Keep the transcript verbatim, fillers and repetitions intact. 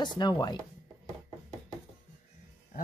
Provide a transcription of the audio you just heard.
Snow White.